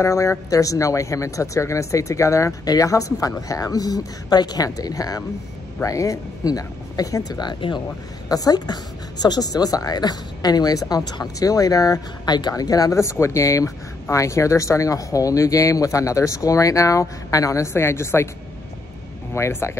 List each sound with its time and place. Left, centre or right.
0.0 s speech: left
2.6 s speech: left
4.6 s speech: left
7.3 s speech: left
8.3 s speech: left
17.7 s a woman's voice: left
19.3 s a woman's voice: left